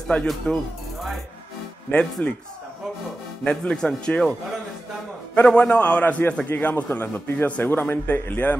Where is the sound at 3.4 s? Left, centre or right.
Left.